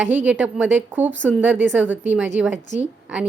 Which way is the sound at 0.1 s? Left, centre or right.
Centre.